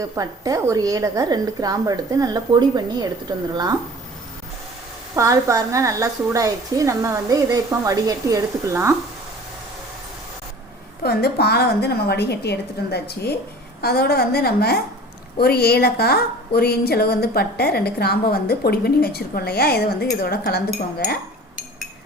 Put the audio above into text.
பட்டை, ஒரு ஏலக்காய், 2 கிராம்பு எடுத்து நல்லா பொடி பண்ணி எடுத்துகிட்டு வந்துடலாம். பால் பாருங்கள், நல்லா சூடாயிடுச்சு. நம்ம வந்து இதை இப்போ வடிகட்டி எடுத்துக்கலாம். இப்போ வந்து பாலை வந்து நம்ம வடிகட்டி எடுத்துகிட்டு வந்தாச்சு. அதோடு வந்து நம்ம ஒரு ஏலக்காய், ஒரு இன்ச் அளவு வந்து பட்டை, 2 கிராம்பை வந்து பொடி பண்ணி வச்சுருக்கோம் இல்லையா, இதை வந்து இதோட கலந்துக்கோங்க.